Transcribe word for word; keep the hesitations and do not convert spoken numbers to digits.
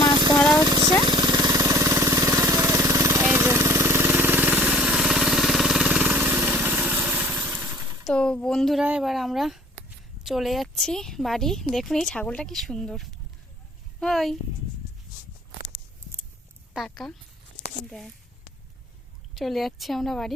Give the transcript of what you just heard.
মাছ ধরা হচ্ছে। এই যে। তো বন্ধুরা, এবার আমরা চলে যাচ্ছি বাড়ি। দেখুন এই ছাগলটা কি সুন্দর। ওই টাকা দেখ, চলে যাচ্ছি আমরা বাড়ি।